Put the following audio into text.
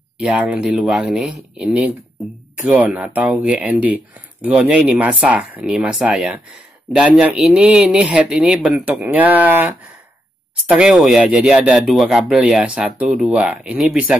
Yang di luar ini ground atau GND. Groundnya ini massa ya. Dan yang ini head ini bentuknya stereo ya. Jadi ada dua kabel ya, satu, dua. Ini bisa